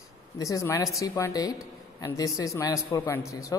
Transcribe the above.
This is minus 3.8 and this is minus 4.3. So